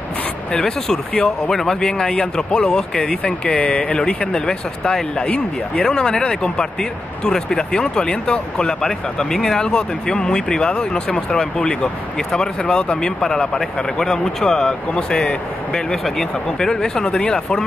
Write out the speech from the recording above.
El beso surgió, o bueno, más bien hay antropólogos que dicen que el origen del beso está en la India. Y era una manera de compartir tu respiración, tu aliento con la pareja. También era algo, atención, muy privado y no se mostraba en público. Y estaba reservado también para la pareja. Recuerda mucho a cómo se ve el beso aquí en Japón. Pero el beso no tenía la forma